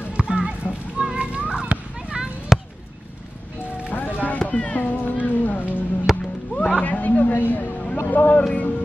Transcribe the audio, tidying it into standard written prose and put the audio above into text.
Sorry.